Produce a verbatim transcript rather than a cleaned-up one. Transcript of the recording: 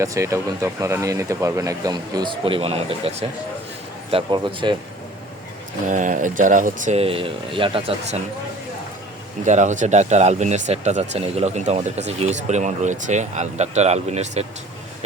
আছে, এটাও কিন্তু আপনারা নিয়ে নিতে পারবেন একদম হিউজ পরিমাণ আমাদের কাছে। তারপর হচ্ছে যারা হচ্ছে ইয়াটা চাচ্ছেন, যারা হচ্ছে ডাক্তার আলবিনের সেটটা চাচ্ছেন, এগুলো কিন্তু আমাদের কাছে হিউজ পরিমাণ রয়েছে। আর ডাক্তার আলবিনের সেট।